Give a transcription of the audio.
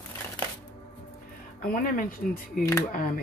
I want to mention too,